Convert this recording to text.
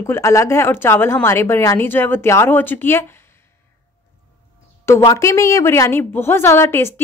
बिल्कुल अलग है। और चावल हमारे बिरयानी जो है वो तैयार हो चुकी है। तो वाकई में ये बिरयानी बहुत ज़्यादा टेस्टी।